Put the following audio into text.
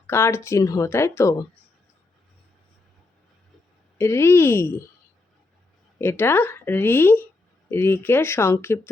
কার চিহ্ন, তাই তো? রি, এটা রি, রিকে সংক্ষিপ্ত।